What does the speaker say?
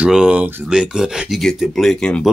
Drugs, liquor, you get the blicking.